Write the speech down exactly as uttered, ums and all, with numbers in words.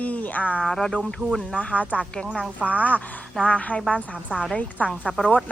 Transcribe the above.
ที่อ่าระดมทุนนะคะ จากแก๊งนางฟ้านะคะให้บ้านสามสาวได้สั่งสับปะรด